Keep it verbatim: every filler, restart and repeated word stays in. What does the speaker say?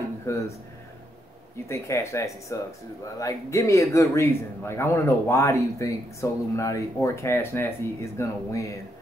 Because you think Cash Nasty sucks. Like, give me a good reason. Like, I want to know, why do you think Soul Illuminati or Cash Nasty is gonna win?